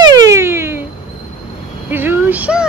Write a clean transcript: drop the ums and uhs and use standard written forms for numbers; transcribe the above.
Rusha.